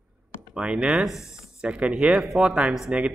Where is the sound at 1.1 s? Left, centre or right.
Left.